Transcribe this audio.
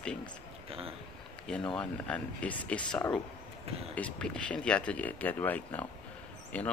Things. You know, and it's sorrow. It's patient you have to get right now. You know.